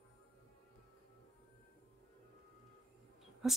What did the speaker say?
Was?